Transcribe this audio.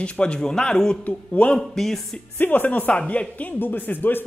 A gente pode ver o Naruto, One Piece. Se você não sabia, quem dubla esses dois